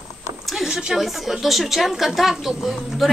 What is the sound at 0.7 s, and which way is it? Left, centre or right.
A woman's voice, centre.